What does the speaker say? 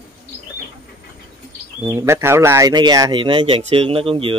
Bách thảo lai nó ra thì nó dàn xương nó cũng vừa.